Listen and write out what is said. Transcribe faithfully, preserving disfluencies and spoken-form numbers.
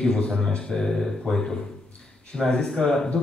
Chivu se numește poetul. Și mi-a zis că,